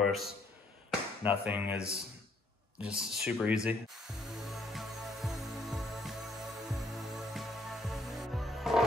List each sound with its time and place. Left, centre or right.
0.0 s speech: centre
3.6 s music: centre